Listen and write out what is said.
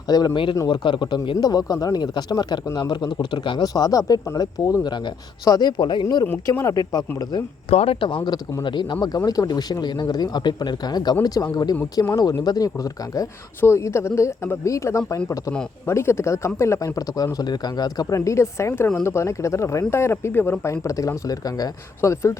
அதே போல் மெயின்டெனன்ஸ் ஒர்க்காக இருக்கட்டும், எந்த ஒர்க்காக இருந்தாலும் நீங்கள் கஸ்டமர் கேருக்கு வந்து நம்பருக்கு வந்து கொடுத்துருக்காங்க. ஸோ அதை அப்டேட் பண்ணாலே போதுங்கிறாங்க. ஸோ அதே போல் இன்னொரு முக்கியமான அப்டேட் பார்க்கும்பொழுது ப்ராடக்ட்டை வாங்குறதுக்கு முன்னாடி நம்ம கவனிக்க வேண்டிய விஷயங்கள் என்னங்கிறதையும் அப்டேட் பண்ணியிருக்காங்க. கவனித்து வாங்க வேண்டிய முக்கியமான ஒரு நிபந்தனையை கொடுத்துருக்காங்க. ஸோ இதை வந்து நம்ம வீட்டில் தான் பயன்படுத்தணும், வடிக்கிறதுக்கு அது கம்பெனியில் பயன்படுத்தக்கூடாதுன்னு சொல்லியிருக்காங்க. அதுக்கப்புறம் டிடிஎஸ் செயல்திறன் வந்து பார்த்தீங்கன்னா கிட்டத்தட்ட 2000 ppm வரும் பயன்படுத்திக்கலாம்னு சொல்லியிருக்காங்க. ஸோ அந்த ஃபில்டர்.